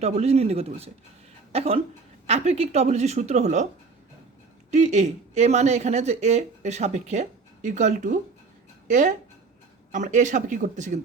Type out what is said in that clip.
Topology নির্ণয় করতে বলছে। এখন আপেক্ষিক টপোলজির সূত্র হলো টি এ, এ মানে এখানে যে এ এর সাপেক্ষে, ইকুয়াল টু এ, আমরা এ সাপেক্ষে করতেছি কিন্তু।